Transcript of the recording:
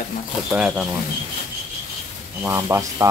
Ito na, teman-teman. Sama pasta.